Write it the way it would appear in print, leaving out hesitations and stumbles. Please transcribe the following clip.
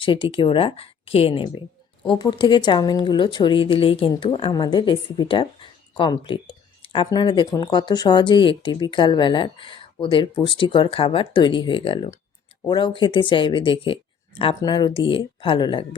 সেটিকে ওরা খেয়ে নেবে। ওপর থেকে চাউমিনগুলো ছড়িয়ে দিলেই কিন্তু আমাদের রেসিপিটা কমপ্লিট। আপনারা দেখুন কত সহজেই একটি বিকালবেলার ওদের পুষ্টিকর খাবার তৈরি হয়ে গেল। ওরাও খেতে চাইবে দেখে, আপনারও দিয়ে ভালো লাগবে।